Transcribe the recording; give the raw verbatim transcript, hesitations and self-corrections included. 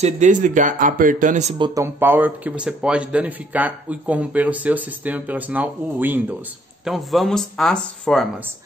Desligar apertando esse botão Power, porque você pode danificar e corromper o seu sistema operacional, o Windows. Então vamos às formas.